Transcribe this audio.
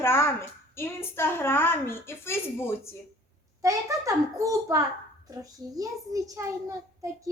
І в Інстаграмі, і в Фейсбуці. Та яка там купа? Трохи є, звичайно, такі.